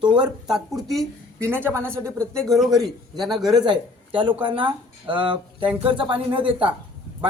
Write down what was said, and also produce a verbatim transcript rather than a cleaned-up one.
तोवर तात्पुरती पिण्याच्या पाण्यासाठी प्रत्येक घरोघरी ज्यांना गरज आहे त्या लोकांना अ, टँकरचं पाणी न देता.